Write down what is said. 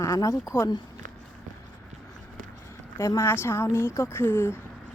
เนาะทุกคน แต่มาเช้านี้ก็คือ